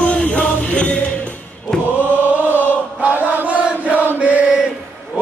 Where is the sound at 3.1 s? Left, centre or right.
Right.